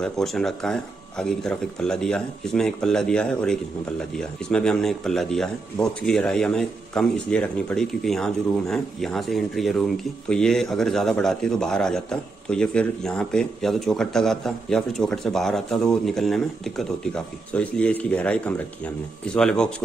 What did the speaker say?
Portion रखा है, आगे की तरफ एक पल्ला दिया है, इसमें एक पल्ला दिया है और एक इसमें पल्ला दिया है, इसमें भी हमने एक पल्ला दिया है। बॉक्स की गहराई हमें कम इसलिए रखनी पड़ी क्योंकि यहाँ जो रूम है, यहाँ से एंट्री है रूम की, तो ये अगर ज़्यादा बढ़ाते तो बाहर आ जाता, तो ये फिर यहाँ पे या तो चौखट तक आता या फिर चौखट से बाहर आता, तो निकलने में दिक्कत होती काफ़ी। सो इसलिए इसकी गहराई कम रखी है हमने। इस वाले बॉक्स को।